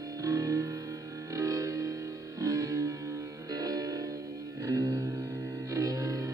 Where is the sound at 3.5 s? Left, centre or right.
Right.